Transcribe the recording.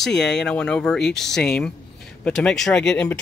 and I went over each seam, but to make sure I get in between.